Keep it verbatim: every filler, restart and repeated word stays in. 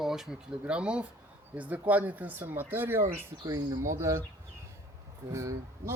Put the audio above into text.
ośmiu kilogramów. Jest dokładnie ten sam materiał, jest tylko inny model. No.